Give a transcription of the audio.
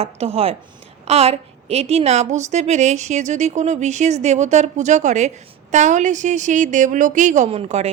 প্রাপ্ত হয়। আর এটি না বুঝতে পেরে সে যদি কোনো বিশেষ দেবতার পূজা করে, তাহলে সে সেই দেবলোকেই গমন করে।